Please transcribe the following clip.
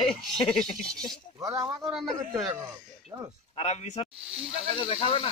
ঘরে আমাকেও রান্না করতে হয় এখন। আর আমি দেখাবে না।